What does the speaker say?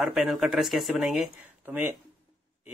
हर panel का trace कैसे बनाएंगे, तो हमें।